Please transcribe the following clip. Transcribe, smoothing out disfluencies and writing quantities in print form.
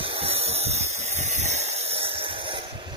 (no speech)